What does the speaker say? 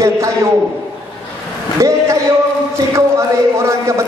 Kayung. Bill Kayung siku ari orang ke.